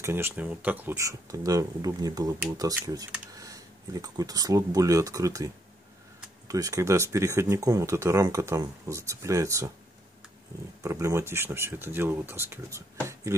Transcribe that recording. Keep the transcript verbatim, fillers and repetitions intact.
Конечно, ему так лучше. Тогда удобнее было бы вытаскивать. Или какой-то слот более открытый. То есть, когда с переходником вот эта рамка там зацепляется, и проблематично все это дело вытаскивается. Или